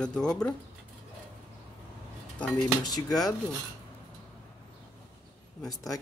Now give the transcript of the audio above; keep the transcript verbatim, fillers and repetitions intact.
Dobra. Tá meio mastigado, ó. Mas tá.